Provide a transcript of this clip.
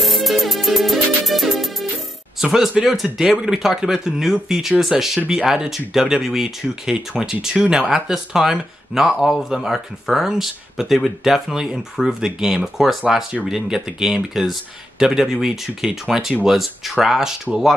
So for this video today, we're going to be talking about the new features that should be added to WWE 2K22. Now at this time, not all of them are confirmed, but they would definitely improve the game. Of course, last year we didn't get the game because WWE 2K20 was trash to a lot